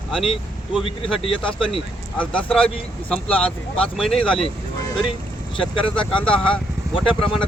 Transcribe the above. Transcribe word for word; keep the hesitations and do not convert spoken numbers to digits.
आणि तो विक्रीसाठी येत असताना आज दसरा बी संपला, आज पाच महिनेही झाले तरी शेतकऱ्याचा कांदा हा मोठ्या प्रमाणात.